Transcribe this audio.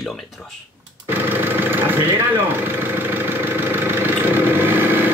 Kilómetros. ¡Aceléralo!